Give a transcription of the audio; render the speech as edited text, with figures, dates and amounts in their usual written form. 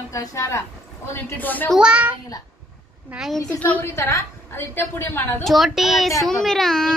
ಕಷಾರ ಅವ್ನ ಇಟ್ಟಿಟ್ಟು ಒಮ್ಮೆ ಉರಿಯಂಗಿಲ್ಲ. ನಾ ಎಂತಕ್ಕೆ? ಉರಿತಾರ, ಅದು ಇಟ್ಟೆ ಪುಡಿ ಮಾಡೋದು. ಚೋಟಿ ಸುಮ್ಮಿರ.